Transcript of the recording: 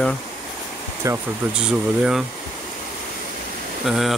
Telford Bridge is over there. I